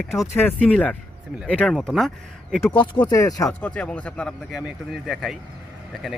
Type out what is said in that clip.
একটা হচ্ছে সিমিলার, এটার মতো না, একটু কচকচে স্বাদ। কচকচে। এবং হচ্ছে আপনাকে আমি একটা জিনিস দেখাই, দেখেন।